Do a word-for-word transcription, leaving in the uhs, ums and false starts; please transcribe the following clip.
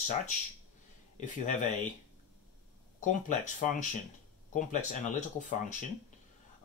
Such, if you have a complex function, complex analytical function.